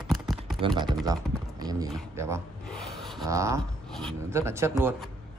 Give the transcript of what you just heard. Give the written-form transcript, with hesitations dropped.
Gân vải tầm dọc, anh em nhìn này, đẹp không? Đó, rất là chất luôn.